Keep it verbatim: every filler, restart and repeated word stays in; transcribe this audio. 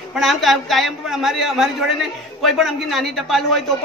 પણ આમ કાયમ પણ અમારી અમારી જોડે ને કોઈ પણ અમકી નાની ટપાલ હોય તો.